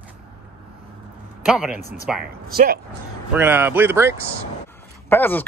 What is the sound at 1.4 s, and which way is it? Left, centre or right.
Speech, centre.